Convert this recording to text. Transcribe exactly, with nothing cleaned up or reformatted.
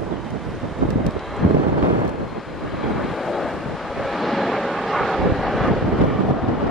(no speech)